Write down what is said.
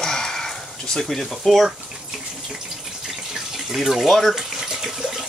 Just like we did before. A liter of water.